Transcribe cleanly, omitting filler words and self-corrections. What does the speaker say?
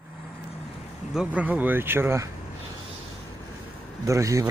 Доброго вечора, дорогі.